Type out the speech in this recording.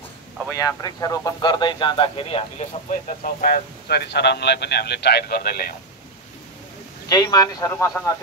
अब यहाँ वृक्षारोपण गर्दै जाँदाखेरि हामीले सबै त्यहाँ चौपाया चरी चराउनलाई पनि हामीले टाइट गर्दै ल्यायौँ। केही मानिसहरू मसँग।